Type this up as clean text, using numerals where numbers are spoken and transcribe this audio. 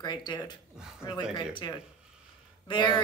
Great dude. Really great dude. Very.